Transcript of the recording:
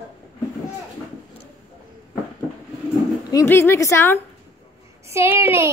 Can you please make a sound? Say your name.